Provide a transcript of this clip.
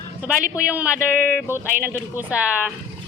So bali po yung mother boat ay nandun po sa